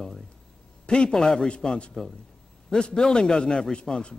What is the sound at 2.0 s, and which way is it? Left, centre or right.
A man's voice, centre.